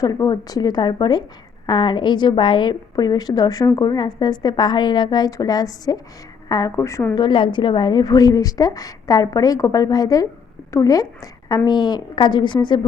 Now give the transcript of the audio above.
স্বল্প হচ্ছিলো তারপরে। আর এই যে বাইরের পরিবেশটা দর্শন করুন, আস্তে আস্তে পাহাড় এলাকায় চলে আসছে আর খুব সুন্দর লাগছিল বাইরের পরিবেশটা। তারপরে গোপাল ভাইদের তুলে আমি কাজু কিশমিশের।